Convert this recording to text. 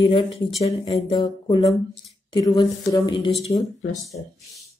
Meerut region and the Kollam Thiruvananthapuram industrial cluster.